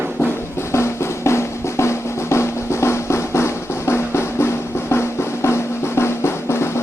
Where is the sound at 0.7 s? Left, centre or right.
Left.